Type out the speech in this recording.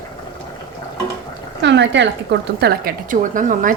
നന്നായിട്ട് ഇളക്കി കൊടുത്തും തിളക്കട്ടെ. ചൂട് നന്നായി.